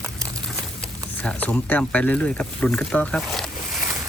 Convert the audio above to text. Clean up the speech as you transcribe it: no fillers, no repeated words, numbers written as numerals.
สะสมแต้มไปเรื่อยๆครับลุ้นกันต่อครับ